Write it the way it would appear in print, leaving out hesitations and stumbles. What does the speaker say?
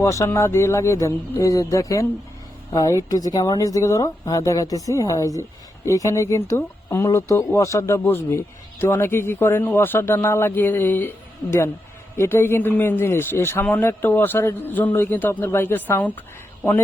Washer না দিয়ে লাগিয়ে দেন। এই যে দেখেন, একটু যে ক্যামেরা নিচ দিকে ধরো, হ্যাঁ দেখাইতেছি। হ্যাঁ, এই যে এইখানে কিন্তু মূলত ওয়াশারটা বসবে। তো অনেকেই কি করেন, ওয়াশারটা না লাগিয়ে দেন। এটাই কিন্তু মেন জিনিস। এই সামান্য একটা ওয়াশারের জন্যই কিন্তু আপনার বাইকের সাউন্ড অনেক।